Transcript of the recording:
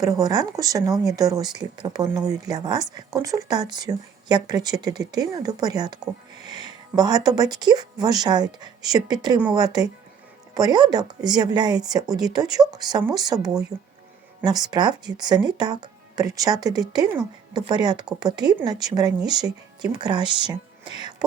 Доброго ранку, шановні дорослі! Пропоную для вас консультацію, як привчити дитину до порядку. Багато батьків вважають, що підтримувати порядок з'являється у діточок само собою. Насправді це не так. Привчати дитину до порядку потрібно чим раніше, тим краще.